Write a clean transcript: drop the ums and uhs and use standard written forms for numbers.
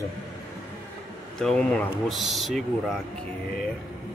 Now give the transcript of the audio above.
Então vamos lá, vou segurar aqui.